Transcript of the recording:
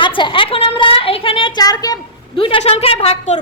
আচ্ছা, এখন আমরা এখানে 4কে দুইটা সংখ্যায় ভাগ করব।